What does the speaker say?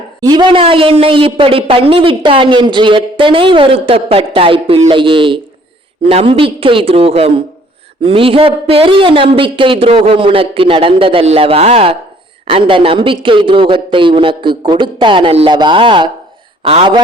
இவனா என்னை இப்படி பண்ணிவிட்டான் என்று எத்தனை வருத்தப்பட்டாய் பிள்ளையே. நம்பிக்கை துரோகம், மிக பெரிய நம்பிக்கை துரோகம் உனக்கு நடந்ததல்லவா? அந்த நம்பிக்கை துரோகத்தை உனக்கு கொடுத்தான் அல்லவா?